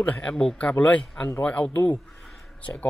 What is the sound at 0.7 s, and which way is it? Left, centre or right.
A man's voice, left.